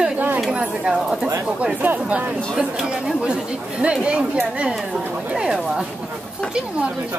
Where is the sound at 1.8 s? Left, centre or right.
Right.